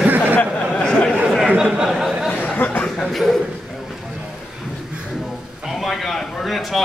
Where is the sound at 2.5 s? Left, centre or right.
Left.